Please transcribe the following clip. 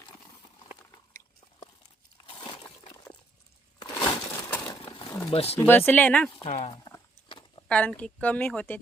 बसले. बसले ना? हा. कारण की कमी होते.